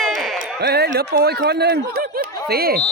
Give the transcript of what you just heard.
เฮ้ยเหลือโปรอีกคนนึง สี